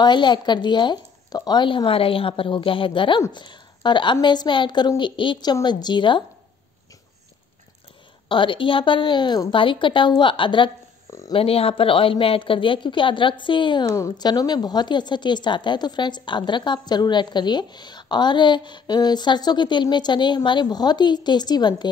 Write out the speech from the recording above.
Oil add कर दिया है। तो ऑयल हमारा यहाँ पर हो गया है गरम। और अब मैं इसमें ऐड करूँगी 1 चम्मच जीरा और यहाँ पर बारीक कटा हुआ अदरक मैंने यहाँ पर ऑयल में ऐड कर दिया, क्योंकि अदरक से चनों में बहुत ही अच्छा टेस्ट आता है। तो फ्रेंड्स अदरक आप ज़रूर ऐड करिए। और सरसों के तेल में चने हमारे बहुत ही टेस्टी बनते हैं।